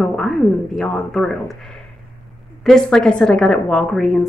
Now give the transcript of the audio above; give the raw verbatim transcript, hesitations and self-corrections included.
I'm beyond thrilled. This, like I said, I got at Walgreens.